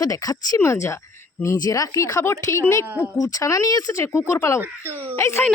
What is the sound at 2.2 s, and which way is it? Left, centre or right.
Speech, left.